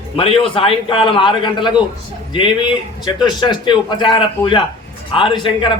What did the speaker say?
మరియు సాయంకాలం 6 గంటలకు దేవి చతుషష్ఠి ఉపచార పూజ ఆదిశంకర.